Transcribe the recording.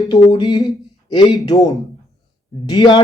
তৈরি এই ড্রোন।